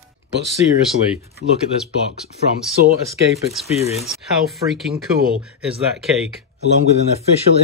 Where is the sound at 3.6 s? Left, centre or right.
Left.